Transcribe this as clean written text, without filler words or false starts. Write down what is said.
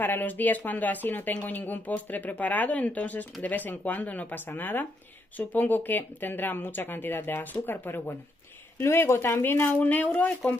Para los días cuando así no tengo ningún postre preparado, entonces de vez en cuando no pasa nada. Supongo que tendrá mucha cantidad de azúcar, pero bueno. Luego también a 1 euro he comprado.